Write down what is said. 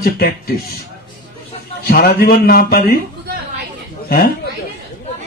হচ্ছে প্র্যাকটিস। সারা জীবন না পারি, হ্যাঁ।